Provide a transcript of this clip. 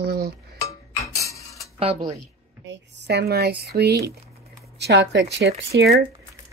A little bubbly. Semi-sweet chocolate chips here.